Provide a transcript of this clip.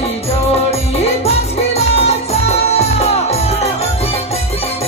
जोड़ी।